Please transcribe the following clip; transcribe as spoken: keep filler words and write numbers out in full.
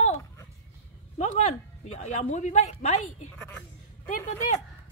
មកកូនយកយកមួយពីរបីបីទៀតកូនទៀត។